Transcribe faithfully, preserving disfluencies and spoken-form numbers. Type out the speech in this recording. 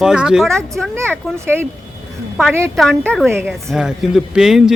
না করার জন্য এখন সেই পাড়ের টানটা রয়ে গেছে। হ্যাঁ, কিন্তু পেন।